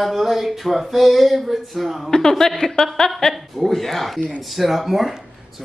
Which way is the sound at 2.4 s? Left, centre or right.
Centre.